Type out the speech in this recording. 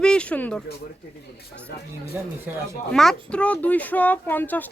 খুবই সুন্দর, মাত্র 250।